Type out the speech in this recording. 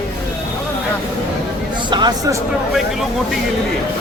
66 रुपये किलो गोटी गेलेली आहे.